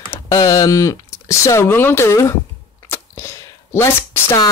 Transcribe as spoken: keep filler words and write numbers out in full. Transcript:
Um, so what I'm gonna do, let's start.